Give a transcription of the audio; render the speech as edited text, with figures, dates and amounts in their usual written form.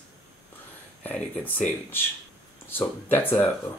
And you can save it. So that's a